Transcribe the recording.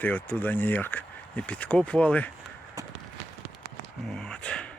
Оттуда ніяк і підкопували. От.